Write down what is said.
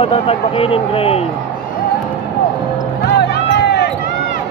Tagbakinin Gray.